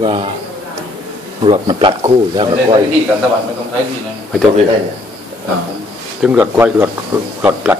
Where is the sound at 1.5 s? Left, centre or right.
Centre.